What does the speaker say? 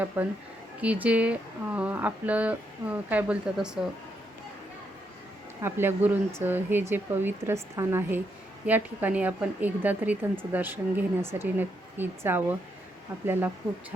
आपण की जे आपलं काय बोलतात असं आपल्या गुरूंचं हे जे पवित्र स्थान आहे, या ठिकाणी आपण एकदा तरी त्यांचं दर्शन घेण्यासाठी नक्कीच जावं. आपल्याला खूप छान.